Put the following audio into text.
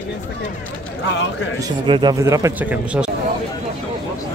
Tu się w ogóle da wydrapać? Czekaj, muszę.